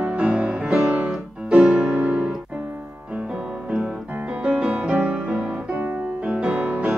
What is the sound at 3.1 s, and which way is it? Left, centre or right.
Music, right.